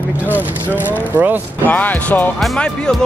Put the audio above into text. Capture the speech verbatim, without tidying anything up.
McDonald's in so long. Bro. All right, so I might be a little